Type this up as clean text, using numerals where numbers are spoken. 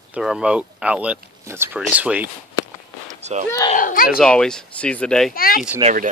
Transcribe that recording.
The remote outlet, it's pretty sweet. So, as always, seize the day each and every day.